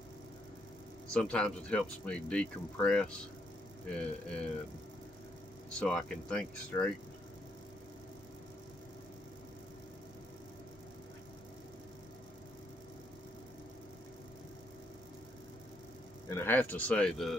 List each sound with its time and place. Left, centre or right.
1.1 s speech: centre
5.7 s speech: centre
16.3 s speech: centre